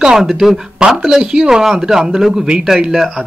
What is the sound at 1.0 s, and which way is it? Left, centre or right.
Speech, centre.